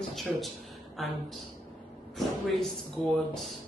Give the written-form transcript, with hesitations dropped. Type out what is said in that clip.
To church and praised God.